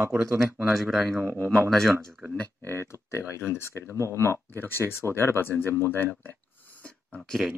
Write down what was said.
これとね、同じぐらいの、同じような状況でね、撮ってはいるんですけれども、Galaxy S4 であれば全然問題なくね、綺麗に。